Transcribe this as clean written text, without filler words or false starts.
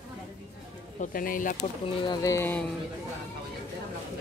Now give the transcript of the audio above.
Lo tenéis la oportunidad de.